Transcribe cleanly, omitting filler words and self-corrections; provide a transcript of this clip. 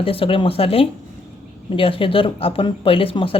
सगळे मसाले म्हणजे असे जर आपण पहिलेच मसाले.